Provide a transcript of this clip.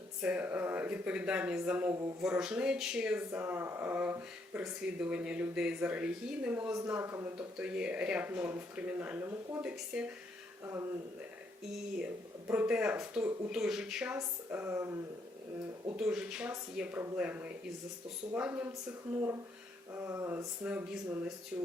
Це відповідальність за мову ворожнечі, за переслідування людей за релігійними ознаками, тобто є ряд норм в Кримінальному кодексі. І проте у той же час є проблеми із застосуванням цих норм, з необізнаністю.